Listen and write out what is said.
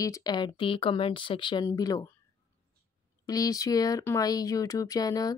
It at the comment section below. Please share my YouTube channel.